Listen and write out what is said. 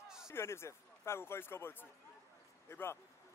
Your name, sir. If I go call you Scoreboard too. Abraham.